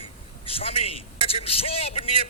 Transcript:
স্বামী আছেন সব নিয়ে।